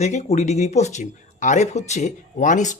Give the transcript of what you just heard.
থেকে 20 ডিগ্রি পশ্চিম। RF হচ্ছে 1।